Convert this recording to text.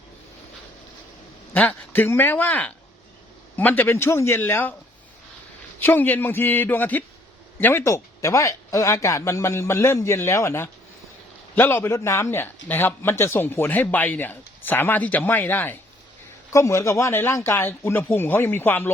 นะถึงแม้ว่า มันจะเป็นช่วงเย็นแล้ว ช่วงเย็นบางทีดวงอาทิตย์ยังไม่ตก แต่ว่าอากาศมันเริ่มเย็นแล้วอะนะ แล้วเราไปรดน้ำเนี่ยนะครับ มันจะส่งผลให้ใบเนี่ย สามารถที่จะไหม้ได้ ก็เหมือนกับว่าในร่างกายอุณหภูมิของเขายังมีความ